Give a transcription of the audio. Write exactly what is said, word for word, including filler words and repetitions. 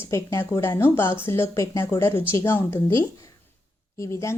పెట్టినా కూడాను, బాక్సుల్లోకి పెట్టినా కూడా రుచిగా ఉంటుంది. ఈ విధంగా.